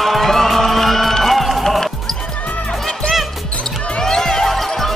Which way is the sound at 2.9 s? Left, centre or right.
Left.